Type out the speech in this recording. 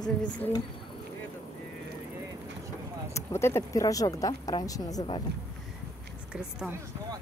Завезли. Вот это пирожок, да, раньше называли? С крестом.